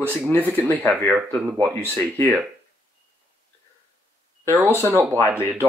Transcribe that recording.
were significantly heavier than what you see here. They are also not widely adopted.